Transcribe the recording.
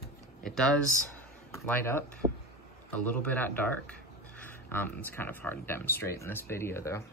It does light up a little bit at dark. It's kind of hard to demonstrate in this video though.